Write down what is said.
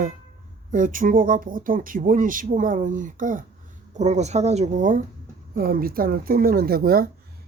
중고가 보통 기본이 15만 원이니까 그런 거 사가지고 밑단을 뜨면 되고요.